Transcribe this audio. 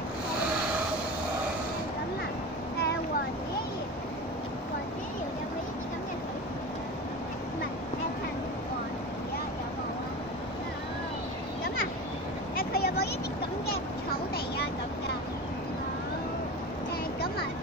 咁啊，王子寮有冇呢啲咁嘅水池啊？唔係，陳王子啊，有冇啊？有。咁啊，佢有冇呢啲咁嘅草地啊？咁㗎？冇。咁啊。